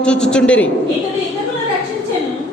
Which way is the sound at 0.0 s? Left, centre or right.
Centre.